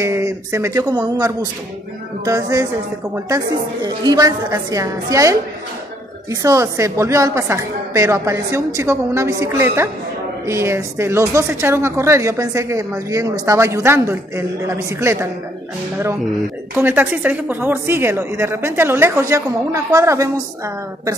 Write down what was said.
Se metió como en un arbusto. Entonces, como el taxi iba hacia él, se volvió al pasaje, pero apareció un chico con una bicicleta y los dos se echaron a correr. Yo pensé que más bien lo estaba ayudando el de la bicicleta, al ladrón. Con el taxista le dije, por favor, síguelo. Y de repente a lo lejos, ya como a una cuadra, vemos a personas.